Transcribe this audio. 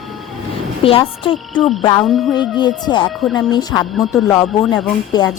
পেঁয়াজটা একটু ব্রাউন হয়ে গিয়েছে। এখন আমি স্বাদমতো লবণ এবং পেঁয়াজ।